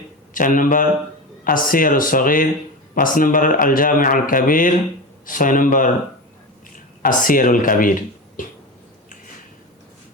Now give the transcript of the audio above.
4 নম্বর আসিয়ারুস সগীর, 5 নম্বর আল জামি আল কাবীর, 6 নম্বর Asiarul কাবীর।